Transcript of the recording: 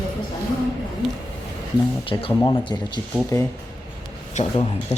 No tsev kho mob no ces lawv tsis pub peb tsom rau heev tab.